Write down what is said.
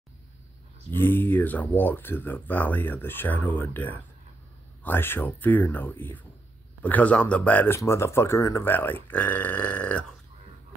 Yea, as I walk through the valley of the shadow of death, I shall fear no evil, because I'm the baddest motherfucker in the valley.